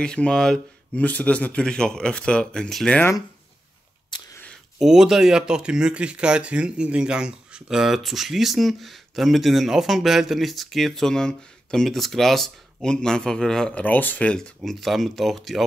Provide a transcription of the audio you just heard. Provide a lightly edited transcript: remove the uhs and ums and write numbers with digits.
Ich mal, müsst ihr das natürlich auch öfter entleeren. Oder ihr habt auch die Möglichkeit, hinten den Gang zu schließen, damit in den Auffangbehälter nichts geht, sondern damit das Gras unten einfach wieder rausfällt und damit auch die